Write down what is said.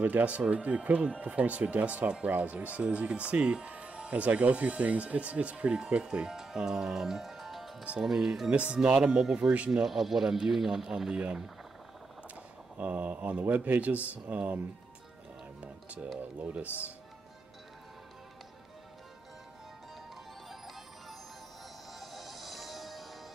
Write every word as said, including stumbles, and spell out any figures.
A desk or the equivalent performance to a desktop browser. So as you can see, as I go through things, it's it's pretty quickly. Um, so let me, and this is not a mobile version of, of what I'm viewing on, on the um, uh, on the web pages. Um, I want uh, Lotus.